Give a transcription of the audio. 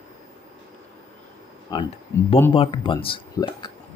And Bombot Buns Lake.